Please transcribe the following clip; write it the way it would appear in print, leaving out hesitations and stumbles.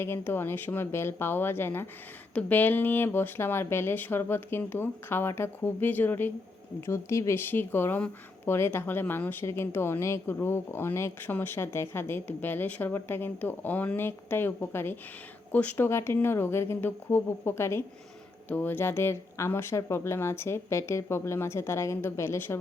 কিন্তু অনেক সময় বেল পাওয়া যায় না। তো বেল নিয়ে বসলাম। আর বেলের শরবত কিন্তু খাওয়াটা খুবই জরুরি। যদি বেশি গরম পড়ে তাহলে মানুষের কিন্তু অনেক রোগ, অনেক সমস্যা দেখা দেয়। তো বেলের শরবতটা কিন্তু অনেকটাই উপকারী, কোষ্ঠকাঠিন্য রোগের কিন্তু খুব উপকারী। তো যাদের আমাশার প্রবলেম আছে, পেটের প্রবলেম আছে, তারা কিন্তু বেলের শরবত।